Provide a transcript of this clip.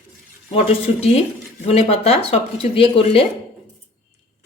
মটরশুঁটি, ধনে পাতা সব কিছু দিয়ে করলে।